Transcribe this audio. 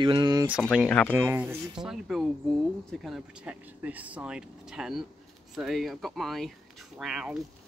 And something happened. So we've decided to build a wall to kind of protect this side of the tent. So I've got my trowel.